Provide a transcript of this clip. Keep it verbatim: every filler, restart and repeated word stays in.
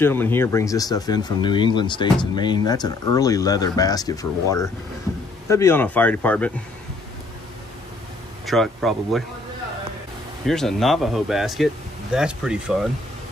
Gentleman here brings this stuff in from New England states and Maine. That's an early leather basket for water. That'd be on a fire department truck probably. Here's a Navajo basket. That's pretty fun.